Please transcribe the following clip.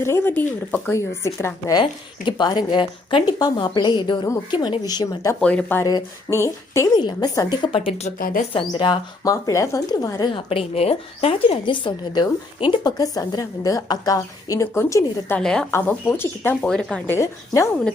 ரேவதி ஒரு பக்கம் யோசிக்கிறாங்க. இங்க பாருங்க, கண்டிப்பா மாப்பிள்ளை ஏதோ ஒரு முக்கியமான விஷயமா தான் போயிருப்பாரு. நீ தேவையில்லாம சந்தேகப்பட்டுட்டு இருக்காத சந்திரா, மாப்பிள்ளை வந்துருவாரு அப்படின்னு ராஜராஜன் சொன்னதும் இந்த பக்கம் சந்திரா வந்து, அக்கா இன்னும் கொஞ்ச நேரத்தால அவன் பூஜைக்கு தான் போயிருக்காண்டு, நான் உனக்கு